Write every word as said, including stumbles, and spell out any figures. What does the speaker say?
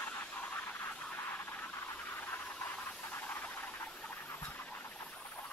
(no speech)